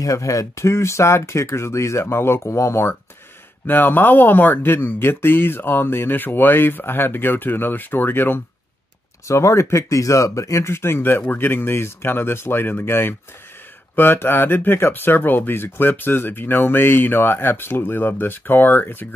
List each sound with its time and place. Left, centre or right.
0.0 s speech: left
9.3 s speech: left